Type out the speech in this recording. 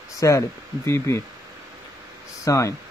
سالب VB sine.